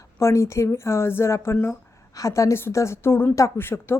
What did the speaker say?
पण इथे जर आपण हाताने सुद्धा असं तोडून टाकू शकतो.